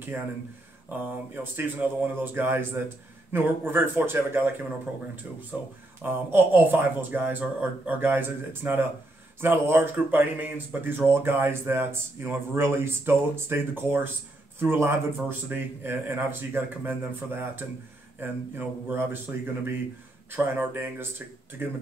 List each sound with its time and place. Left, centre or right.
0.8 s speech: right
6.0 s speech: right